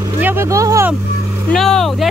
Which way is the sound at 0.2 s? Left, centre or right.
Centre.